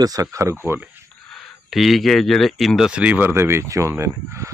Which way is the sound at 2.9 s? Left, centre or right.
Right.